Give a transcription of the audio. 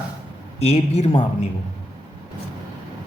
এ বির মাপ নিব।